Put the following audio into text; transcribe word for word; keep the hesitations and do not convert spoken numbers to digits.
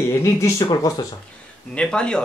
हेर्ने दृष्टिकोण कस्तो छ? नेपाली।